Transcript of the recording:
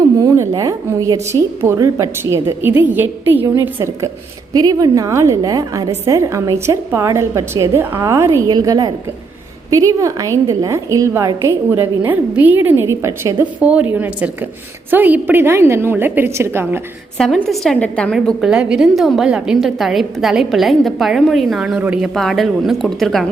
3ல் முயற்சி பொருள் பற்றியது. இது 8 யூனிட்ஸ் இருக்குது. பிரிவு 4ல் அரசர் அமைச்சர் பாடல் பற்றியது 6 இயல்களாக இருக்குது. பிரிவு 5ல் இல்வாழ்க்கை உறவினர் வீடு நெறி பற்றியது 4 யூனிட்ஸ் இருக்குது. ஸோ இப்படி தான் இந்த நூலை பிரிச்சிருக்காங்க. 7th standard Tamil புக்கில் விருந்தோம்பல் அப்படின்ற தலைப்பில் இந்த பழமொழி நானூருடைய பாடல் ஒன்று கொடுத்துருக்காங்க.